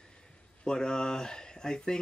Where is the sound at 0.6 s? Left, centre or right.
Centre.